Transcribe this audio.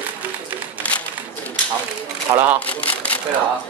好，好了哈。对了啊。